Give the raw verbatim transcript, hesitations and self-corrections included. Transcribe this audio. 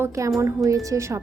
কেমন হয়েছে সব।